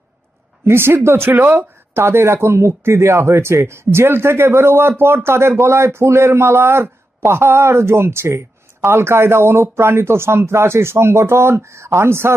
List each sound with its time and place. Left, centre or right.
0.6 s speech: right